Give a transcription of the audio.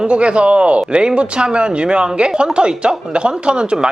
영국에서 레인부츠 하면 유명한 게 헌터 있죠? 근데 헌터는 좀 많이